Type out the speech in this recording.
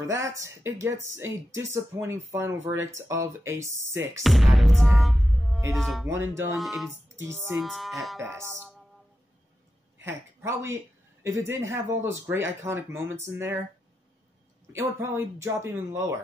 For that, it gets a disappointing final verdict of a 6 out of 10. It is a one and done, it is decent at best. Heck, probably if it didn't have all those great iconic moments in there, it would probably drop even lower.